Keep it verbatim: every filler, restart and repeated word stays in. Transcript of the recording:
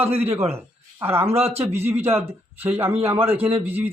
রাজনীতিটা করে। আর আমরা হচ্ছে বিজেপিটা, সেই আমি আমার এখানে বিজেপি।